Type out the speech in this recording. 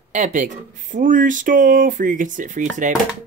Epic free stuff for you today.